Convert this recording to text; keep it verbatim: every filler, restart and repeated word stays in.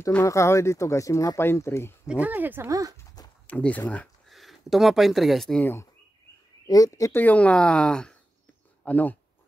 Ito mga kahoy dito guys, yung mga pine tree. No? Teka nga, sanga. Hindi sanga. Ito mga pine tree guys, tingnan nyo. Ito yung uh, ano,